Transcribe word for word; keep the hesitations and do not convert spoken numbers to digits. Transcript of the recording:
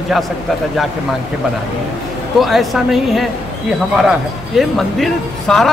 जा सकता था, जाके मांग के बना दिए। तो ऐसा नहीं है कि हमारा है ये मंदिर सारा।